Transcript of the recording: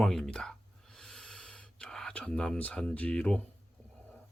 상황입니다. 자, 전남 산지로.